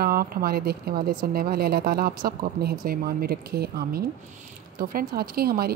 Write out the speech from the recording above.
हमारे देखने वाले सुनने वाले, अल्लाह ताला आप सबको अपने हिफ्ज़ ईमान में रखे, आमीन। तो फ्रेंड्स, आज की हमारी